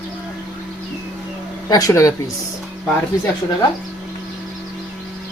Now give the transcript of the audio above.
100 টাকা piece, per piece 100 টাকা।